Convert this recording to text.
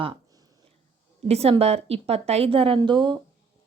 December 25ರಂದು.